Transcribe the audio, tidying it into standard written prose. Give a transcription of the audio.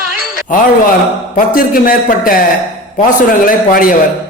ஆழ்வார் 10க்கும் மேற்பட்ட பாசுரங்களை பாடியவர்.